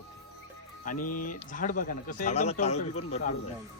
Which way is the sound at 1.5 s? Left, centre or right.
Left.